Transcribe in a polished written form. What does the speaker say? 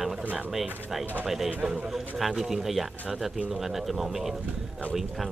ลักษณะไม่ใส่เข้าไปในตรงข้างที่ทิ้งขยะถ้าทิ้งตรงนั้นอาจจะมองไม่เห็นเอาไว้ข้าง